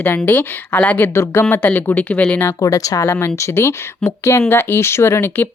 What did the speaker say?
మంచిదండి. అలాగే దుర్గమ్మ తల్లి గుడికి వెళ్ళినా కూడా చాలా మంచిది. ముఖ్యంగా ఈశ్వరునికి.